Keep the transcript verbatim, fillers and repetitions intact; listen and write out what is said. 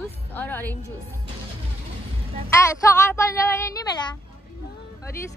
और orange juice. ए सकाळ पंद्रह बजे नहीं मिला। और इस।